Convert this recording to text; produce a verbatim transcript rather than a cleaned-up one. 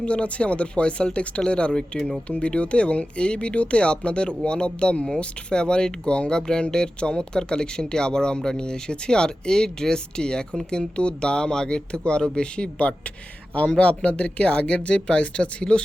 জানাচ্ছি আমাদের ফয়সাল টেক্সটাইলের আরও একটি নতুন ভিডিওতে, এবং এই ভিডিওতে আপনাদের one of the most favourite Ganga ব্র্যান্ডের চমৎকার কালেকশনটি আবারও আমরা নিয়ে এসেছি। আর এই ড্রেসটি এখন কিন্তু দাম আগের থেকেও আরও বেশি, বাট আমরা আপনাদেরকে আগের যে প্রাইসটা ছিল।